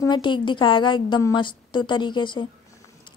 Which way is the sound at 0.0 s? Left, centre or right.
Centre.